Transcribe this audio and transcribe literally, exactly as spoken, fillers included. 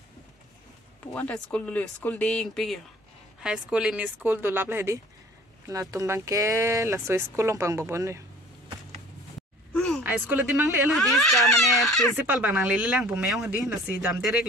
Puan ta school dulu school ding pi high school imi school do lap le di la tumbang ke la so school long pang bobon re. High school di mang le di sa mane principal bang nang le lang bu meyong di la si dam direct.